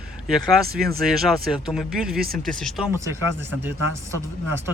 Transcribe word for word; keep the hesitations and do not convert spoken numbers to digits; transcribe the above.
Якраз він заїжджав, цей автомобіль, вісім тисяч тому, це якраз десь на дев'ятнадцять, на сто.